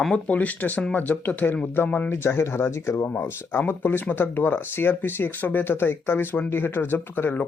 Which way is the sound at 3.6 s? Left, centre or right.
Left.